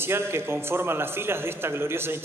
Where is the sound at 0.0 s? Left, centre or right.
Right.